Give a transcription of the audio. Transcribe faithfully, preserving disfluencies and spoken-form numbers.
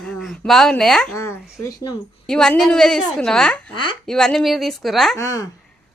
బాగున్నాయా? చూసినాం. ఇవన్నీ నువ్వే తీసుకున్నావా? ఇవన్నీ మీరు తీసుకురా? ఆ.